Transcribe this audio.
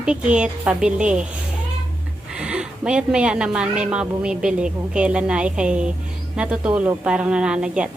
Pikit, pabili. Maya't maya naman may mga bumibili kung kailan na ikay natutulog, parang nananadya.